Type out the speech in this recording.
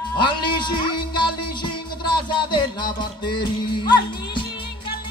Allicing, allicing, trasa della parteria. Allicing,